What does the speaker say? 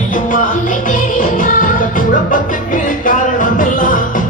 இந்த குழப்பத்துக்கு காரணம் எல்லாம்.